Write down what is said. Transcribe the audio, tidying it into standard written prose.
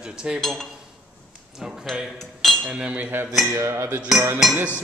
Your table. Okay, and then we have the other jar, and then this